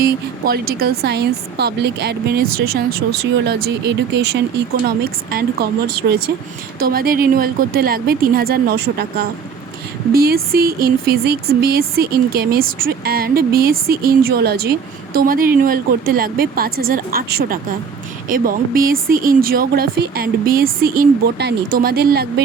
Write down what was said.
Political science, public administration, sociology, education, economics and commerce রয়েছে, তোমাদের renewal করতে লাগবে 3900 টাকা। BSc in physics, BSc in chemistry and BSc in zoology, তোমাদের renewal করতে লাগবে 5800 টাকা। এবং BSc in geography and BSc in botany তোমাদের লাগবে।